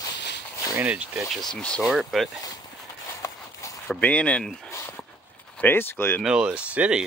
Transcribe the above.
Drainage ditch of some sort, but for being in basically the middle of the city,